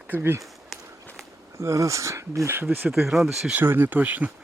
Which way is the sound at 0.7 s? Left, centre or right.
Centre.